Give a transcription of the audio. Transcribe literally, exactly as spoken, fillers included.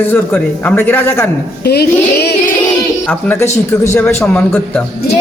জোর করে। আমরা কি রাজাকার নি? আপনাকে শিক্ষক হিসেবে সম্মান করতাম।